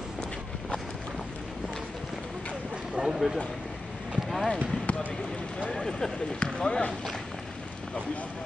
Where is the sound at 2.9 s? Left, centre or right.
Centre.